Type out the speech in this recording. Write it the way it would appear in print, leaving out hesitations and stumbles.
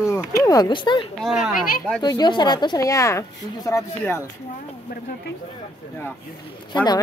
Ini bagus dah. Ah, bagus. 700 rial. 700 rial. Wow, berapa syuting? Ya. Sedang.